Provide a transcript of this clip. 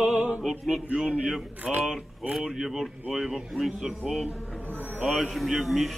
Օրհնութիւն եւ փառք Հօր եւ Որդւոյ եւ Հոգւոյն Սրբոյ, այժմ եւ միշտ։